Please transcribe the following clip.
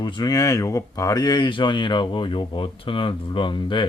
그 중에 요거 variation이라고 요 버튼을 눌렀는데.